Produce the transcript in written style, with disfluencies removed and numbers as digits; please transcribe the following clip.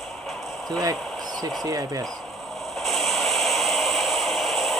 2x 60 FPS.